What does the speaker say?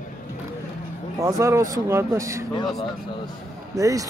Pazar olsun kardeş. Eyvallah, sağ olasın. Ne istiyorsun?